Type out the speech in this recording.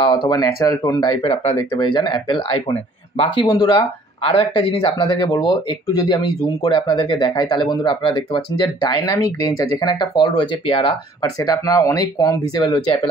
অথবা natural tone টাইপের আপনারা দেখতে পেয়ে যান অ্যাপেল আইফোনে। বাকি বন্ধুরা আরও একটা জিনিস আপনাদেরকে বলবো, একটু যদি আমি জুম করে আপনাদেরকে দেখাই তাহলে বন্ধুরা আপনারা দেখতে পাচ্ছেন যে ডাইনামিক রেঞ্জ আছে, যেখানে একটা ফল রয়েছে পেয়ারা, বাট সেটা আপনারা অনেক কম ভিজিবল হচ্ছে অ্যাপেল।